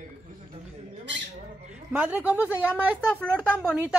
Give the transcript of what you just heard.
Madre, ¿cómo se llama esta flor tan bonita?